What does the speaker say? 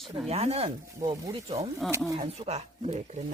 그럼 야는 뭐 물이 좀 단수가 그랬나.